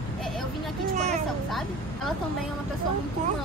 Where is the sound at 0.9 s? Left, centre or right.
Right.